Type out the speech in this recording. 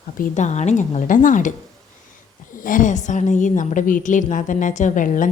അപ്പോൾ ഇതാണ് ഞങ്ങളുടെ നാട്. നല്ല രസമാണ്. ഈ നമ്മുടെ വീട്ടിലിരുന്നാൽ തന്നെ വെച്ചാൽ വെള്ളം.